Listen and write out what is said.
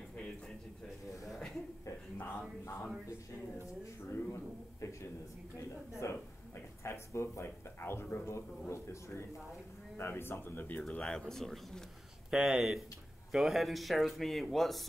Pay attention to any of that. Okay, non-fiction is true, fiction is made up. So, like a textbook, like the algebra book or world history, that'd be something that'd be a reliable source. Okay, go ahead and share with me what.